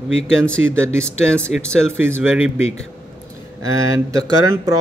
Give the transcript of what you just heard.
We can see the distance itself is very big, and the current